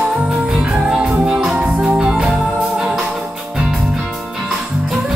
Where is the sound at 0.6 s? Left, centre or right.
Centre.